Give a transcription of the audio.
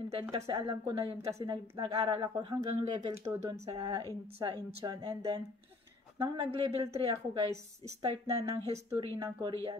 And then, kasi alam ko na yun kasi nag-aral ako hanggang level 2 doon sa Incheon. And then, nang nag-level 3 ako guys, start na ng history ng Korea.